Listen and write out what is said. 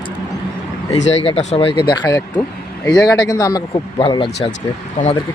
এই জায়গাটা সবাইকে দেখায় একটু। এই জায়গাটা কিন্তু আমাকে খুব ভালো লাগছে আজকে। তোমাদেরকে।